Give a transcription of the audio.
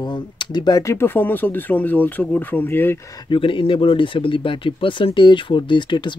The battery performance of this ROM is also good. From here you can enable or disable the battery percentage. For the status